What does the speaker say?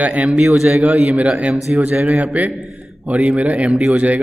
MB हो जाएगा, ये मेरा MC हो जाएगा यहाँ पे, और ये मेरा MD हो जाएगा।